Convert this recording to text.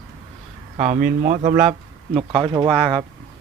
9 มิลเหมาะสำหรับนกเขาชวาครับ